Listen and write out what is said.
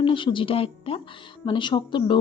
সুজিটা একটা মানে শক্ত ডো।